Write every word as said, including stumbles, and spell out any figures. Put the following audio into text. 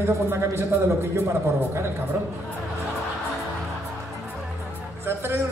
Ido con una camiseta de Loquillo para provocar el cabrón. Se ha traído.